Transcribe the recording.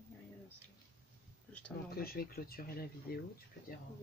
Donc je vais clôturer la vidéo, tu peux dire.